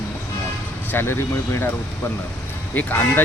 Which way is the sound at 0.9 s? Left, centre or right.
Left.